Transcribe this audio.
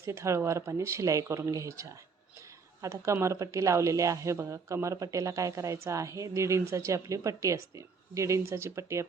हळूवारपणे शिलाई करून घ्यायची आहे. आता कमरपट्टी लावलेली आहे बघा. कमरपट्टीला काय करायचं आहे, 1.5 इंचाची आपली पट्टी असते, 1.5 इंचाची पट्टी.